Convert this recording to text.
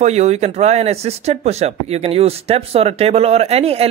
For you, you can try an assisted push-up. You can use steps or a table or any